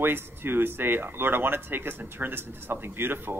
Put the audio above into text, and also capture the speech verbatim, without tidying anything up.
To say, Lord, I want to take this and turn this into something beautiful.